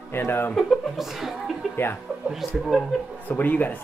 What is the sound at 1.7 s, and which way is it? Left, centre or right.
Speech, left.